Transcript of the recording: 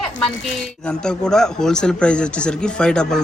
మనకి. ఇదంతా కూడా హోల్సేల్ ప్రైస్ వచ్చేసరికి 5.